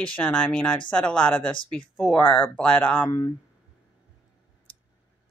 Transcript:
I mean, I've said a lot of this before, but